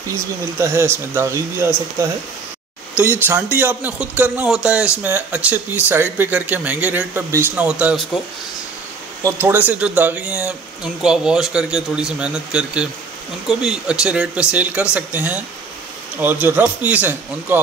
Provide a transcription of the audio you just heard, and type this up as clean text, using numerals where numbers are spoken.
Piece भी मिलता है, इसमें दागी भी आ सकता है। तो ये छांटी आपने ख़ुद करना होता है, इसमें अच्छे पीस साइड पे करके महंगे रेट पर बेचना होता है उसको, और थोड़े से जो दागी हैं उनको आप वॉश करके थोड़ी सी मेहनत करके उनको भी अच्छे रेट पे सेल कर सकते हैं। और जो रफ़ पीस हैं उनको।